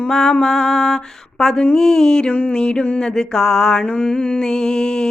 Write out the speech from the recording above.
Mama പതുങ്ങിയിരുന്നിടുന്നത് കാണുന്നേ.